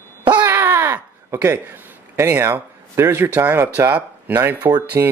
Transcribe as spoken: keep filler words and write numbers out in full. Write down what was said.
Ah! Okay, anyhow, there's your time up top, nine fourteen.